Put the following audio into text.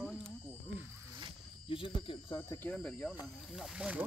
Yo siento que, o sea, se quieren verguiar, man. Una buena.